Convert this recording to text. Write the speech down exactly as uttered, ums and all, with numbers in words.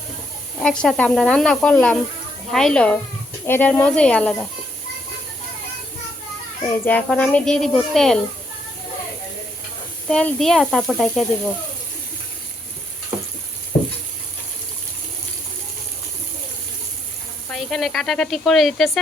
একসাথে আমরা রান্না করলাম, খাইলো, এটার মজাই আলাদা। এই যে এখন আমি দিয়ে দিব তেল, তেল দিয়া তারপর ঢাকিয়ে দিব। এখানে কাটাকাটি করে দিতেছে।